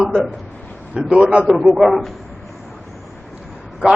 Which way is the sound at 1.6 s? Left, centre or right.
Centre.